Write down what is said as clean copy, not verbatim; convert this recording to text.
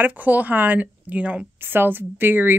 Of Cole Haan, you know, sells very,